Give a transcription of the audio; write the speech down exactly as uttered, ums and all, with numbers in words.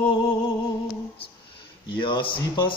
Y así pasó.